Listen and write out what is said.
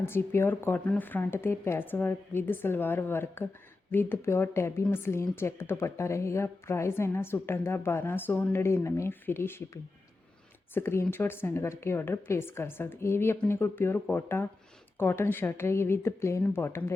جی، pure cotton, front تے patch work with salwar work with pure ٹیبی muslin check دوپٹہ رہے گا۔ Price ایہناں سوٹاں دا 1299، free shipping. Screen shot send کر کے order place کر سکدے۔ ایہہ وی اپنے کول pure quota cotton shirt رہے گی with plain bottom.